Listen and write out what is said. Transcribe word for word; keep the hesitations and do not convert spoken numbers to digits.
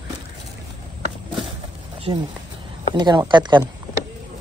Sini. Ini kan kaitkan.